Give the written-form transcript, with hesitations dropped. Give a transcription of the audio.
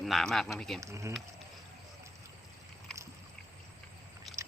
หนามากนะพี่เกม อือฮึ